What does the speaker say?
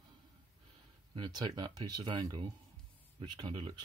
I'm going to take that piece of angle, which kind of looks